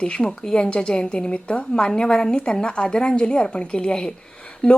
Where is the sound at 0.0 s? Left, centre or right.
Left.